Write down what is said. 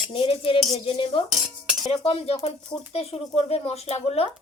নেড়ে চেড়ে ভেজে নেব। এরকম যখন ফুটতে শুরু করবে মশলাগুলো,